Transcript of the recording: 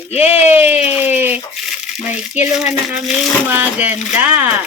Yay! May kiluhan na kaming maganda.